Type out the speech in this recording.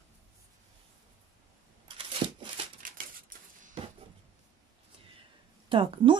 Так, ну.